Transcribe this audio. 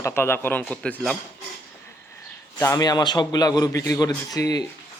তাজাকরণ করতেছিলাম। তা আমি আমার সবগুলা গরু বিক্রি করে দিছি।